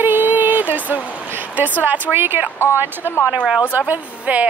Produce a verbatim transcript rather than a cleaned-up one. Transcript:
There's the this so that's where you get onto the monorails over there.